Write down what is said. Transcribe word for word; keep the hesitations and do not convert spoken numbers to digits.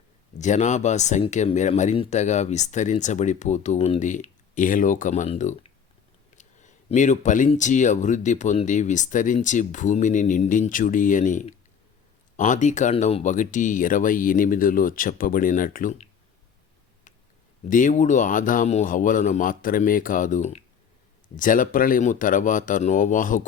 జనాభా సంఖ్య మరింతగా విస్తరించబడిపోతూ ఉంది ఇహలోకమందు. మీరు ఫలించి అభివృద్ధి పొంది విస్తరించి భూమిని నిండించుడి అని ఆదికాండం ఒకటి ఇరవై ఎనిమిదిలో చెప్పబడినట్లు దేవుడు ఆదాము హవ్వలను మాత్రమే కాదు, జలప్రళయము తర్వాత నోవాహు.